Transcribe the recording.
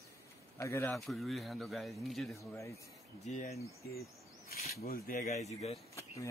अगर आपको व्यू देखना तो गाइस नीचे देखो गाइस, J&K बोलते हैं गाइस इधर। तो।